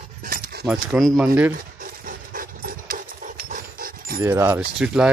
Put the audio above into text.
Machkund Mandir. There are street lights.